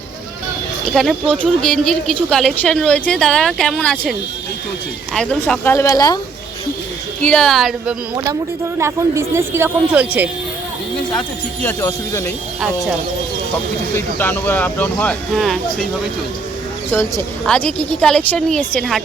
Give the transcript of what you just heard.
এখানে প্রচুর গেঞ্জির কিছু কালেকশন রয়েছে। দাদা কেমন আছেন? এই চলছে। একদম সকালবেলা কিরা আর মোটামুটি ধরুন এখন বিজনেস কীরকম চলছে? বিজনেস আছে, ঠিকই আছে, অসুবিধা নেই। আচ্ছা। সব কিছুতে একটু turn over up down হয়, সেইভাবেই চলছে। চলছে। আজকে কি কি কালেকশন নিয়ে এসেছেন হাটে?